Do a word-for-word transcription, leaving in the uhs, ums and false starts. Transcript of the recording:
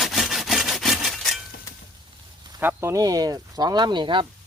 ครับตัวนี้สองลำนี่ครับ